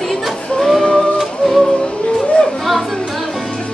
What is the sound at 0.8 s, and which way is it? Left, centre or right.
Music, left.